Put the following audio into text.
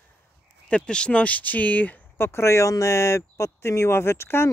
Te pyszności pokrojone pod tymi ławeczkami.